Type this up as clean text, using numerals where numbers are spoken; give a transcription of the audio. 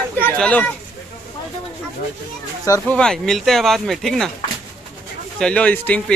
चलो सरफू भाई मिलते हैं बाद में, ठीक ना। चलो स्टिंग।